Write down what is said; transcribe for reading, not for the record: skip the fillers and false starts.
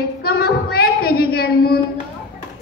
¿Cómo fue que llegué al mundo?